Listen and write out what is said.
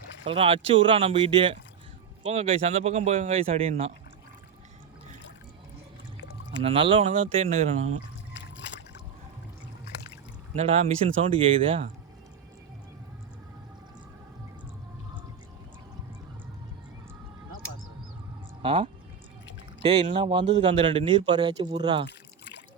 சொல்கிறான், அடிச்சு விட்றான் நம்மக்கிட்டே, போங்க கைஸ் அந்த பக்கம் போங்க கைஸ் அப்படின்னா. அந்த நல்லவனை தான் தேடினுக்கிறேன் நான். என்னடா மிஷின் சவுண்டு கேட்குதே? ஆ டேய், இல்லைன்னா வந்ததுக்கு அந்த ரெண்டு நீர் பறவையாச்சும் விட்றா.